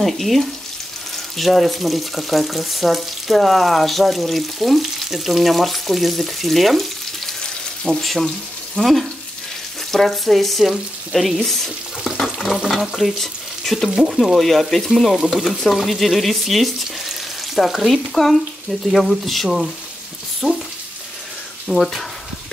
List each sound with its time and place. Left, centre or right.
0.0 s speech: centre
12.2 s stir: centre
13.8 s speech: centre
21.6 s speech: centre